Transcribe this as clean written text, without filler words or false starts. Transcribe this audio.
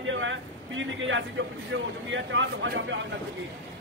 जो है 20 लीकेज ऐसी जो पोजीशन हो चुकी है, 4 दफा जहाँ पे आग लग चुकी है।